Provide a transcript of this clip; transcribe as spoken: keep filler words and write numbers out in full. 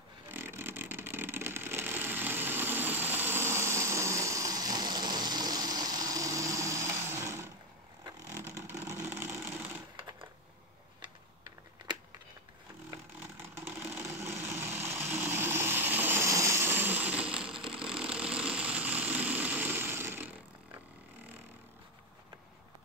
(no speech)